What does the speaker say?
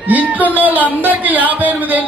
ఇంట్లో ఉన్న వాళ్ళందరికీ 58 ఏళ్ళు.